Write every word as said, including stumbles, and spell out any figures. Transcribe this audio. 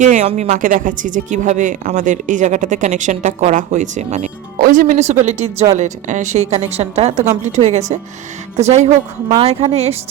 আমি মাকে দেখাচ্ছি যে কিভাবে আমাদের এই জায়গাটাতে কানেকশনটা করা হয়েছে, মানে ওই যে মিউনিসিপ্যালিটির জলের সেই কানেকশনটা তো কমপ্লিট হয়ে গেছে। তো যাই হোক, মা এখানে এসছে।